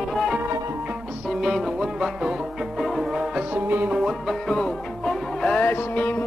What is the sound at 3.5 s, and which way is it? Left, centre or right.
Music, right.